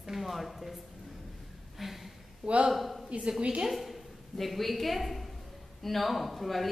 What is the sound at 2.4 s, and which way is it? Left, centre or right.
Speech, right.